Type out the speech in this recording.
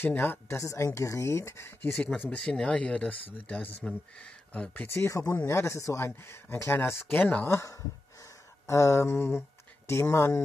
Ja, das ist ein Gerät, hier sieht man es ein bisschen, ja, hier, da ist es mit dem PC verbunden, ja, das ist so ein kleiner Scanner, den man